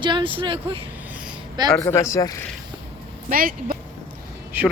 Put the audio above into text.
Canı şuraya koy. Ben Arkadaşlar. Ben.